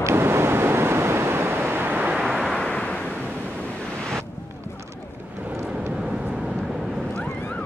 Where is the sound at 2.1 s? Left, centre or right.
Centre.